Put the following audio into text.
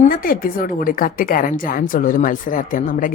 ഇന്നത്തെ എപ്പിസോഡ് കൂടി കത്തിക്കയറാൻ ചാൻസ് ഉള്ള ഒരു മത്സരാർത്ഥിയാണ് നമ്മുടെ.